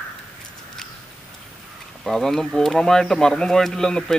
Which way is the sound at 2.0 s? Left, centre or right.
Centre.